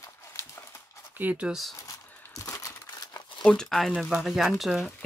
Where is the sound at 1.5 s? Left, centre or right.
Centre.